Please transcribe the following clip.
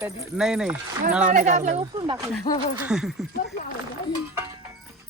नाही नाही, नळावर नाही काढावं लागत. उपटून टाकलं.